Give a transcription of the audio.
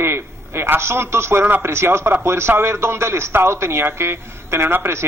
Asuntos fueron apreciados para poder saber dónde el Estado tenía que tener una presencia.